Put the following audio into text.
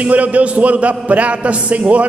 Senhor é o Deus do ouro, da prata, Senhor.